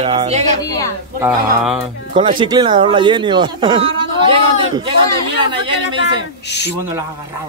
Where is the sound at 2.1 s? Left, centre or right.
Centre.